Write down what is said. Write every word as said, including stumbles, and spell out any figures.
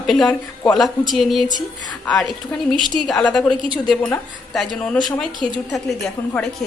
Apple আর কলা কুচিয়ে নিয়েছি। আর একটুখানি মিষ্টি আলাদা করে কিছু দেবো না, তাই জন্য অন্য সময় খেজুর থাকলে দিই, এখন ঘরে।